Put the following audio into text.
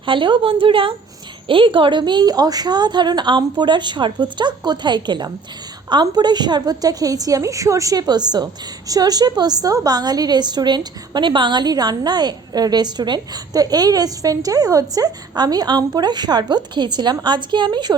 Hello বন্ধুরা, এই গরমে এই অসাধারণ আমপোড়ার শরবতটা কোথায় খেলাম? আমপোড়ার শরবতটা খেয়েছি আমি সর্ষে পোস্ত। সর্ষে পোস্ত বাঙালি রেস্টুরেন্ট, মানে বাঙালি রান্না রেস্টুরেন্ট। তো এই রেস্টুরেন্টে হচ্ছে আমি আমপোড়ার শরবত খেয়েছিলাম। আজকে আমি।